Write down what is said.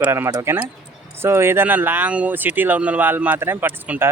అనమాట, ఓకేనా. సో ఏదైనా లాంగ్ సిటీలో ఉన్న వాళ్ళు మాత్రమే పట్టించుకుంటారు.